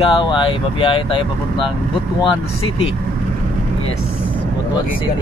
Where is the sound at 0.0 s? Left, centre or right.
Left.